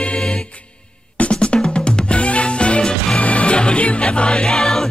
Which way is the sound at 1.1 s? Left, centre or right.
Left.